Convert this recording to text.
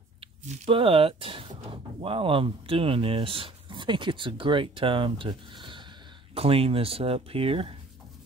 But while I'm doing this, I think it's a great time to clean this up here.